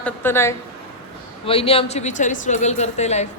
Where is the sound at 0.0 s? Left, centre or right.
Centre.